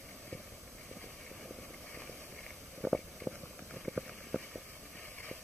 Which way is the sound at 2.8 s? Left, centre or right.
Centre.